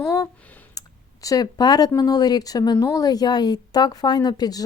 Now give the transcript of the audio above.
Чи перед минулий рік, чи минулий, я її так файно піджила.